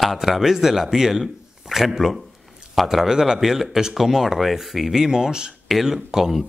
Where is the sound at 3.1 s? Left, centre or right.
Centre.